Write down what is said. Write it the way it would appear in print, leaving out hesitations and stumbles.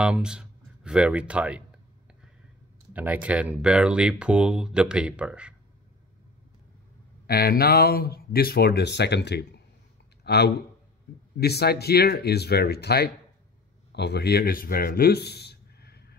Very tight, and I can barely pull the paper. And now this for the second tip. This side here is very tight, over here is very loose.